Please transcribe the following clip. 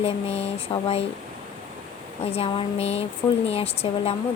মেয়ে সবাই, ওই যে আমার মেয়ে ফুল নিয়ে আসছে, বলে আম্মু।